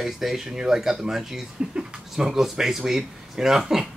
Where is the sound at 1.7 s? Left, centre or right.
Centre.